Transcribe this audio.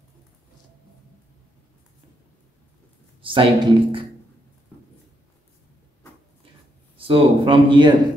cyclic. So from here